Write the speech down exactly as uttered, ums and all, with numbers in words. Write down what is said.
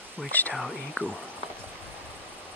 Wedge-tailed eagle.